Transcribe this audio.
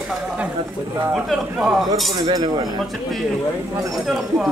ತೋರ್ಪುನ ಬೇಲೆ.